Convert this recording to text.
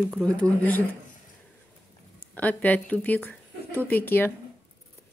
Кроет, он бежит. Опять тупик. В тупике.